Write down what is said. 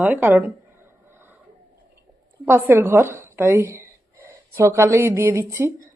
হয়, কারণ পাশের ঘর, তাই সকালেই দিয়ে দিচ্ছি।